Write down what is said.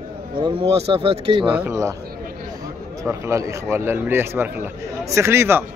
راه المواصفات كاينه. تبارك الله تبارك الله الاخوان، لا المليح تبارك الله. سي خليفة.